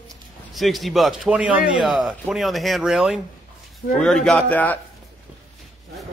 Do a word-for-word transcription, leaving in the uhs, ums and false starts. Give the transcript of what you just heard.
sixty bucks. twenty on the uh, twenty on the hand railing. We already, we already got that.